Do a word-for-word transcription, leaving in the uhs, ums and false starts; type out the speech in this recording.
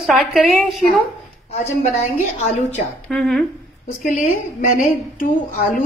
Start करें शीनू? आज हम बनाएंगे आलू चाट। हम्म। उसके लिए मैंने टू आलू।